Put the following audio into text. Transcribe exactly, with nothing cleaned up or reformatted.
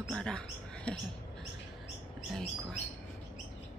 봐라. 아이고.